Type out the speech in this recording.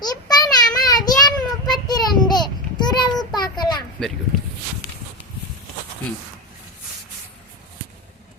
இப்ப நாம அதிகாரம் 32 துறவு பார்க்கலாம். Very good.